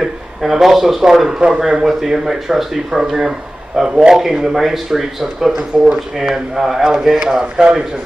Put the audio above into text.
And I've also started a program with the inmate trustee program of walking the main streets of Clifton Forge and Covington.